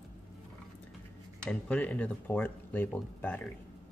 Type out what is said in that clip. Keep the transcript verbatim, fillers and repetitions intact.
and put it into the port labeled battery.